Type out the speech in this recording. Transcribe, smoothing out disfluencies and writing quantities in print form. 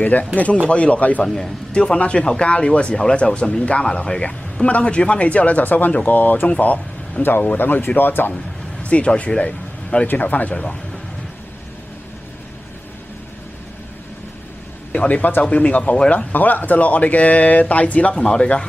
嘅啫。咁你中意可以落雞粉嘅，燒粉啦，轉頭加料嘅時候咧就順便加埋落去嘅。咁啊，等佢煮翻起之後咧，就收翻做個中火，咁就等佢煮多一陣先至再處理。我哋轉頭翻嚟再講。我哋潷走表面個泡佢啦。好啦，就落我哋嘅帶子粒同埋我哋嘅。